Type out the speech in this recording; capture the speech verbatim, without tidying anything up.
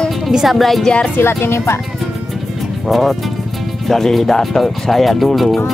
Bisa belajar silat ini, Pak? Oh, dari datuk saya dulu.